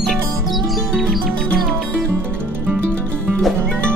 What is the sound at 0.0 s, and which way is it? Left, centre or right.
Music, centre.